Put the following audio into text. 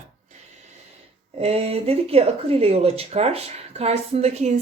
Dedik ya akıl ile yola çıkar. Karşısındaki